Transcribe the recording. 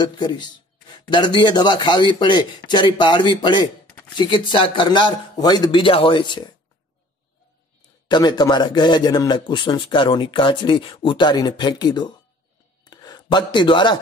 કરીશ. દર્દીએ દવા ખાવી પડે, ચરી પાડવી પડે, ચિકિત્સા કરનાર વૈદ બીજા હોય છે. તમે તમારા ગયા જન્મના કુસંસ્કારોની કાંચળી ઉતારીને ફેંકી દો. ભક્તિ દ્વારા.